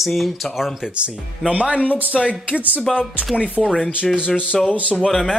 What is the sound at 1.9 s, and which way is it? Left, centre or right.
Speech, left.